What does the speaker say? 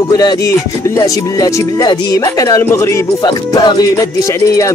بلادي بلاتي بلاتي بلادي ما كان المغرب وفاك الطاغي، ما ديش عليا.